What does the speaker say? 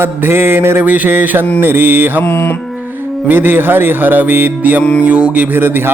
मध्ये निर्विशेषं निरीहं विधिहरिहरवेद्यं योगिभिर्ध्या।